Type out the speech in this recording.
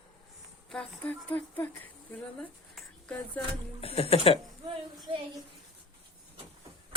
Bak bak bak bak. Buralar kazanın. Böyle şuraya git.